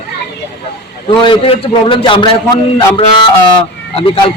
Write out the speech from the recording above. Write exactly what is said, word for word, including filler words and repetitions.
তো এটাই হচ্ছে প্রবলেম যে আমরা এখন আমরা আহ, আমি কালকে।